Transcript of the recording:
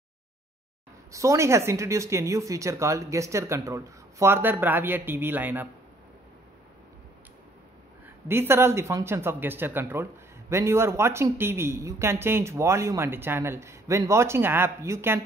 Sony has introduced a new feature called Gesture Control for their Bravia TV lineup. These are all the functions of gesture control. When you are watching TV, you can change volume and channel. When watching app, you can